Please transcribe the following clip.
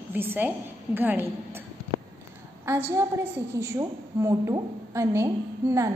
વિષય ગણિત. આજે આપણે શીખીશું મોટું અને નાનું.